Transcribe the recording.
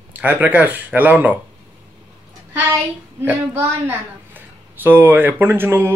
Hi Prakash, ఎలా ఉన్నావు? Hi, నేను బాగున్నాను. సో ఎప్పటి నుంచి నువ్వు